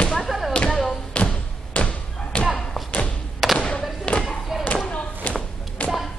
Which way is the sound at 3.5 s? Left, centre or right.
Left.